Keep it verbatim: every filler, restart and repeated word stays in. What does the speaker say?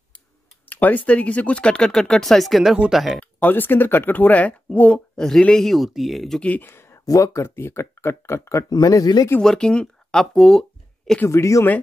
और इस तरीके से कुछ cut cut cut cut सा इसके अंदर होता है। और जो इसके अंदर कट कट हो रहा है वो रिले ही होती है जो कि वर्क करती है, cut cut cut cut. मैंने रिले की वर्किंग आपको एक वीडियो में।